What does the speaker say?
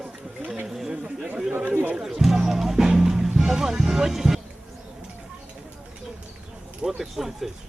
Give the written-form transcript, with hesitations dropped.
Котик поліцейський.